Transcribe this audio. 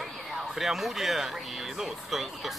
Приамурья и, ну, вот кто